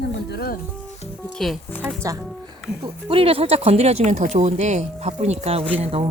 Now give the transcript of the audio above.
분들은 이렇게 살짝 뿌리를 살짝 건드려주면 더 좋은데 바쁘니까 우리는 너무.